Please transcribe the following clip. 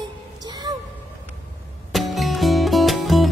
Chao.